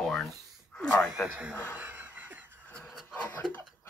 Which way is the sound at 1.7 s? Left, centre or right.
Right.